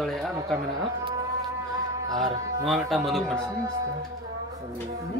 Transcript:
ᱫᱟᱲᱮᱭᱟᱜᱼᱟ, ᱱᱚᱝᱠᱟ ᱢᱮᱱᱟᱜᱼᱟ᱾ ᱟᱨ ᱱᱚᱣᱟ ᱢᱤᱫᱴᱟᱝ ᱵᱟᱱᱫᱩᱠ ᱢᱮᱱᱟᱜᱼᱟ᱾